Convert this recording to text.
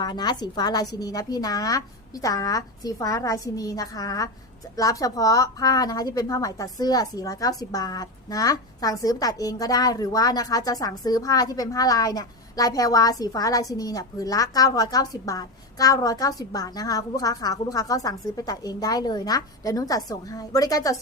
นะสีฟ้าราชินีนะพี่นะพี่จ๋าสีฟ้าราชินีนะคะ รับเฉพาะผ้านะคะที่เป็นผ้าไหมตัดเสื้อ 490 บาทนะสั่งซื้อไปตัดเองก็ได้หรือว่านะคะจะสั่งซื้อผ้าที่เป็นผ้าลายเนี่ยลายแพรวาสีฟ้าราชินีเนี่ยผืนละ 990 บาท 990 บาทนะคะคุณลูกค้าขาคุณลูกค้าก็สั่งซื้อไปตัดเองได้เลยนะเดี๋ยวนุ่มจัดส่งให้บริการจัด